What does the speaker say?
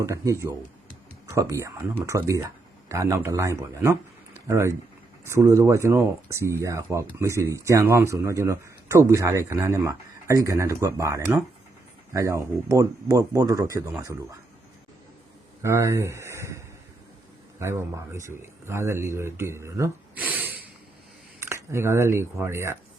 တစ်နှစ်ကျော်ထွက်ပြရမှာနော်မထွက်သေးတာဒါနောက်တစ် line ပေါ့ဗျာနော်အဲ့တော့ဆိုလိုတော့ကျွန်တော်စီရဟိုမိတ်ဆွေတွေကြံသွားမှာဆိုတော့ကျွန်တော်ထုတ်ပေးထားတဲ့ဂဏန်းထဲမှာအဲ့ဒီဂဏန်းတစ်ကွက်ပါတယ်နော်အဲကြောင့်ဟိုပေါ့ပေါ့ပေါ့တော့တော့ဖြစ်သွားမှာဆိုလို့ပါ။ အဲလိုင်းပေါ်မှာမိတ်ဆွေ54ဆိုတွေ့နေတယ်နော်အဲ54ခွာတွေက။